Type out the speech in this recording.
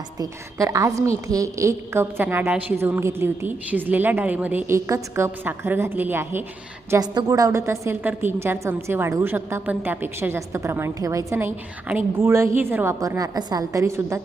असते. तर आज मी इथे 1 कप चणा डाळ शिजवून घेतली होती. शिजलेल्या डाळीमध्ये 1च कप साखर घातलेली आहे. जास्त गोड आवडत असेल तर 3-4 चमचे वाढवू शकता, पण त्यापेक्षा जास्त प्रमाण ठेवायचं नाही. आणि गूळही जर वापरणार असाल तरीसुद्धा.